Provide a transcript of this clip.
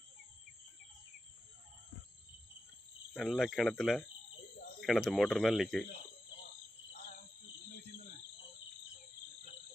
நல்லா கிணத்து மோட்டர் மேலே நிற்கி.